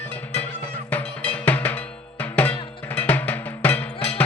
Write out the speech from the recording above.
(no speech)